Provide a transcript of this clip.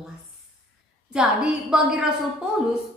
Jadi, bagi Rasul Paulus,